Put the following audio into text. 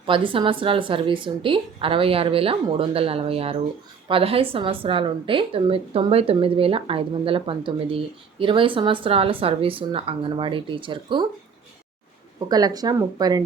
10 సంవత్సరాల సర్వీస్ ఉంటే 66,346, 15 సంవత్సరాలు ఉంటే 99,519, 20 సంవత్సరాల సర్వీస్ ఉన్న అంగన్వాడీ టీచర్కు 1,32.